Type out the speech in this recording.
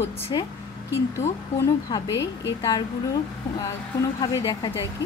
হচ্ছে, কিন্তু কোনোভাবে এই তারগুলো কোনোভাবে দেখা যায় কি।